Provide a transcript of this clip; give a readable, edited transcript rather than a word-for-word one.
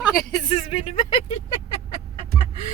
Bir kere siz benim öyle.